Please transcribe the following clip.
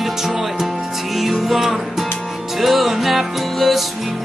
Detroit to Tijuana to Annapolis we.